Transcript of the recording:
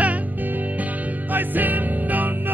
I said, no, no.